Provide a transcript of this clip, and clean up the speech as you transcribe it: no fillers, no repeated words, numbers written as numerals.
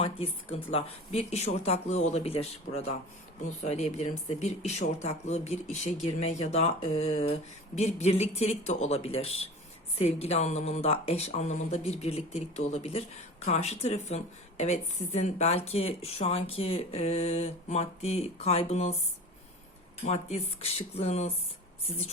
Maddi sıkıntılar, bir iş ortaklığı olabilir burada. Bunu söyleyebilirim size. Bir iş ortaklığı, bir işe girme ya da bir birliktelik de olabilir. Sevgili anlamında, eş anlamında bir birliktelik de olabilir. Karşı tarafın, evet, sizin belki şu anki maddi kaybınız, maddi sıkışıklığınız sizi